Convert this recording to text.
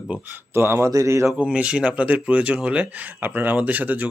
তো আমাদের এই রকম মেশিন আপনাদের প্রয়োজন হলে আপনারা আমাদের সাথে।